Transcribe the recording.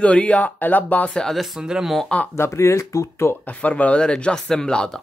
È la base, adesso andremo ad aprire il tutto e farvela vedere già assemblata.